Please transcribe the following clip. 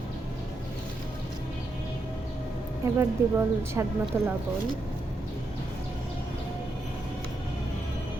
এবার দিব স্বাদ মতো লবণ।